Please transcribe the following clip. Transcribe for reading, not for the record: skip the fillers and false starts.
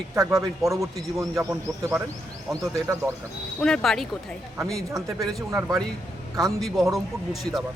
ঠিকঠাকভাবে পরবর্তী জীবনযাপন করতে পারেন, অন্তত এটা দরকার। ওনার বাড়ি কোথায়? আমি জানতে পেরেছি ওনার বাড়ি কান্দি, বহরমপুর, মুর্শিদাবাদ।